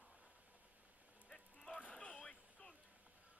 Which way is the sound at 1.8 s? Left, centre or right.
Left.